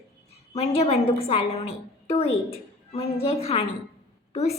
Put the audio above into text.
म्हणजे बंदूक चालवणे. टू ईट म्हणजे खाणे. टू.